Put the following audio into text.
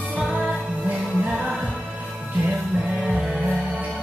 Smile when I get mad.